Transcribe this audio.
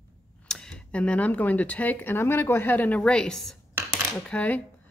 And then I'm going to take, and I'm going to go ahead and erase, okay?